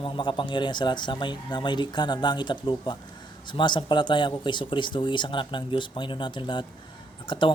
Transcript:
Amang makapangyarihan sa lahat, na may likha ng langit at lupa. Sumasampalataya ako kay Kristo, isang anak ng Diyos, Panginoon natin lahat. Ang katawang